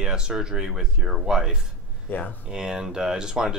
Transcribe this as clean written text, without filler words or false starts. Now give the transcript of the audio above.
Surgery with your wife. Yeah. And I just wanted to